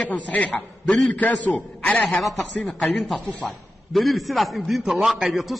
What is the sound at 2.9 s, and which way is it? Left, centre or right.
Speech, centre.